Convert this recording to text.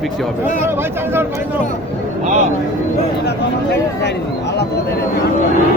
বিক্রি হবে।